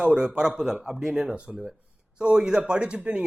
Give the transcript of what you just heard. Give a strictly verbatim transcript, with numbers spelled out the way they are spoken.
ஒரு பரப்புதல் அப்படின்னு நான் சொல்லுவேன். ஸோ இதை படிச்சுட்டு நீங்கள்.